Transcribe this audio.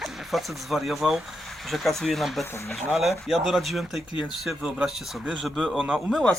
Facet zwariował, że kazuje nam beton myć. No ale ja doradziłem tej klientce, wyobraźcie sobie, żeby ona umyła.